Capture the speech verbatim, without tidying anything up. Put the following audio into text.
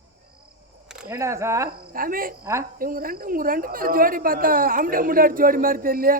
ஏடா சார்? சாமி, ஆ? இவங்க ரெண்டு உங்க ரெண்டு பேரும் ஜோடி பார்த்தா ஆம்பளை முண்டாடி ஜோடி மாதிரி தெரியலையே.